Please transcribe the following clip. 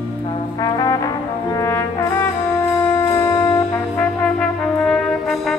(no speech)